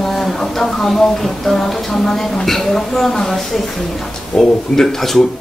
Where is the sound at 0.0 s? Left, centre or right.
Centre.